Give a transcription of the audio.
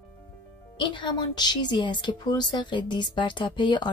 این همان چیزی است که پولس قدیس بر تپه.